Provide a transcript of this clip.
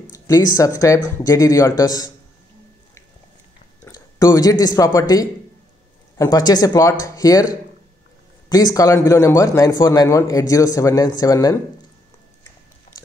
Please subscribe JD Realtors. To visit this property and purchase a plot here, please call on below number 9491807979.